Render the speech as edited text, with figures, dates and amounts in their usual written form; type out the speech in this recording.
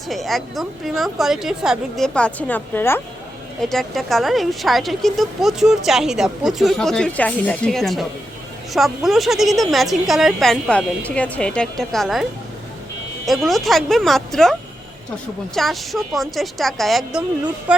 একদম প্রিমিয়াম কোয়ালিটির ফ্যাব্রিক দিয়ে পাচ্ছেন আপনারা। এটা একটা কালার। এই শার্টের কিন্তু প্রচুর চাহিদা, প্রচুর প্রচুর চাহিদা, ঠিক আছে? সবগুলোর সাথে কিন্তু matching colour pant পাবেন, ঠিক আছে? এটা একটা কালার। এগুলো থাকবে মাত্র 450। 450 টাকা, একদম লুটপাট।